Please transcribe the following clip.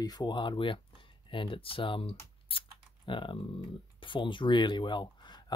V4 hardware, and it's performs really well.